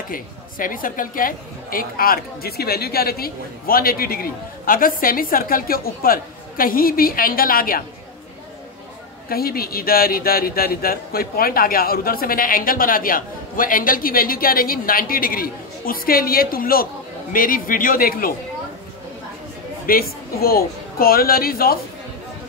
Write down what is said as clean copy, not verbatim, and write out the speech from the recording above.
है। Semi circle क्या है? एक आर्क, जिसकी वैल्यू क्या रहती है? 180 डिग्री। अगर सेमी सर्कल के ऊपर कहीं भी एंगल आ गया, कहीं भी इधर इधर इधर इधर कोई पॉइंट आ गया और उधर से मैंने एंगल बना दिया, वो एंगल की वैल्यू क्या रहेगी? 90 डिग्री। उसके लिए तुम लोग मेरी वीडियो देख लो, बेस वो कोरोलरीज ऑफ।